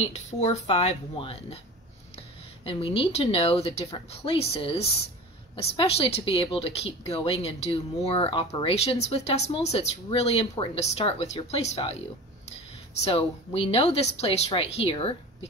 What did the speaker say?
0.451. And we need to know the different places, especially to be able to keep going and do more operations with decimals. It's really important to start with your place value. So we know this place right here.